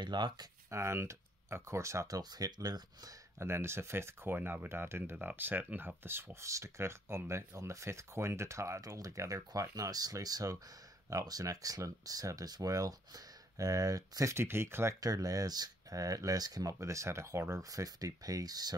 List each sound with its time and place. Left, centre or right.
0.7 s speech: right
2.0 s speech: right
3.3 s speech: right
6.4 s speech: right
14.3 s speech: right
15.0 s speech: right